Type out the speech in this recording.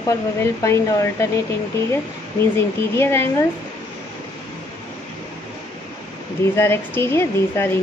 All we will find alternate interior, means interior angles. These are exterior, these are